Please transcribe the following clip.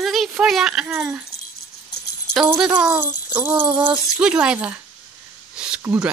Looking for the little screwdriver.